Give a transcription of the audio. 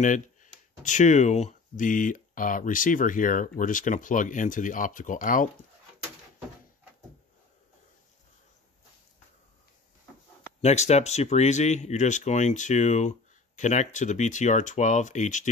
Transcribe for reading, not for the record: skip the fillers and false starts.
It to the receiver here, we're just going to plug into the optical out. Next step, super easy. You're just going to connect to the BTR12 HD.